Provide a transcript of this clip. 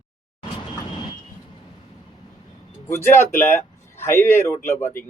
குஜராத்தில் ஹைவே ரோட்டில் பார்த்தீங்கன்னா.